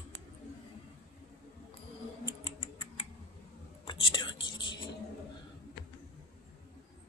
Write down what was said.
What you doing, kitty kitty?